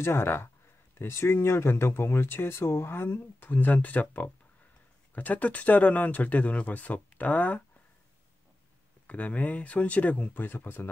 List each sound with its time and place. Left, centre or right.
0.0 s speech: left
9.0 s speech: left